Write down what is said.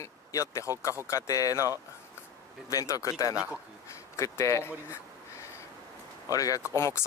寄ってほっかほっか亭の弁当食ったよな。食って、俺が重くそ。